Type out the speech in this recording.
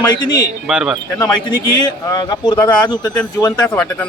माहिती नाही. बर बर त्यांना माहिती नाही की गफूर दादा अजून तर त्यांना जिवंत आहे असं वाटतं त्यांना.